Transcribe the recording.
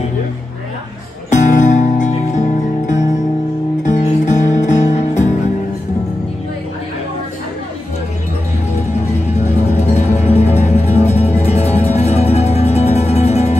(no speech)